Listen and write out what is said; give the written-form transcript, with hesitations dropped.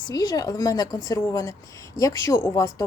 Свіже, але в мене консервоване. Якщо у вас